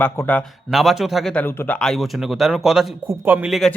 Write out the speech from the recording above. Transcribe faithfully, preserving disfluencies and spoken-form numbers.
বাক্যটা নাবাচক থাকে, তাহলে উত্তরটা আই বচনে। তার মানে কদাচিৎ খুব কম মিলে গেছে।